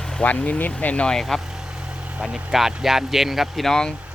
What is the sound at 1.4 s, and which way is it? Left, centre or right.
Vehicle, centre.